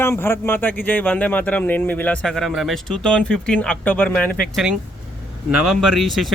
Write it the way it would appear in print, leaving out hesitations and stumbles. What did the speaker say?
భారత్ మాతాకి జై, వందే మాతరం. నేను మీ Vilasagaram Ramesh. 2015 October manufacturing, November registration.